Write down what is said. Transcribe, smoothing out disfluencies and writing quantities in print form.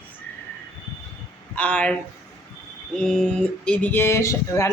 আর এদিকে।